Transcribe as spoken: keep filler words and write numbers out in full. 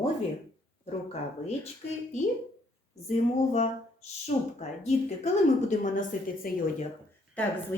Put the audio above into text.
Рукавички і зимова шубка. Дітки, коли ми будемо носити цей одяг? Так, звичайно.